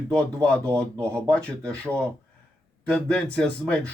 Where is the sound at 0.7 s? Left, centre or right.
Right.